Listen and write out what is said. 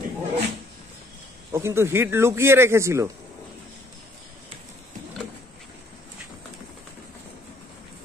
ও কিন্তু হিট লুকিয়ে রেখেছিল।